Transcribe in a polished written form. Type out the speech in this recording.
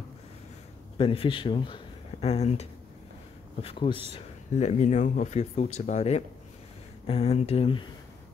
Beneficial, and of course let me know of your thoughts about it. And.